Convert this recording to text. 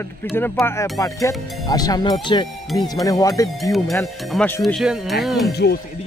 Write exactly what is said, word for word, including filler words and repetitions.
পিছনে পাট ক্ষেত আর সামনে হচ্ছে বিচ, মানে what a view man. আমরা শুয়ে শুয়ে জোস।